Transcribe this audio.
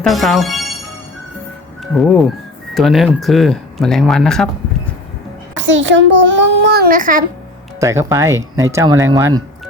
เต้าเต่า โอ้ตัวหนึ่งคือแมลงวันนะครับ สีชมพูม่วงๆนะครับ ใส่เข้าไปในเจ้าแมลงวัน